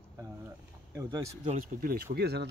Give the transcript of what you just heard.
Evo dole ispod Bilećkog jezera.